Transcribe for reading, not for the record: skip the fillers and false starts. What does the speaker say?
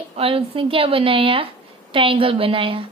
और उसने क्या बनाया? ट्रायंगल बनाया।